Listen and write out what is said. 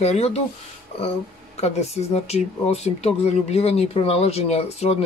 Periodu, kada se, znači, osim tog zaljubljivanja i pronalaženja srodne